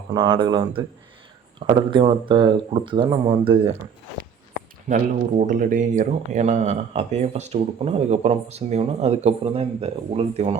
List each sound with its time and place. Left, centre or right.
0.1 s speech: centre
4.9 s speech: right